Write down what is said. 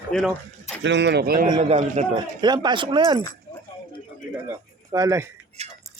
You know. Sinong ano, kaya nagamit na to? Ayan, pasok na yan. Alay.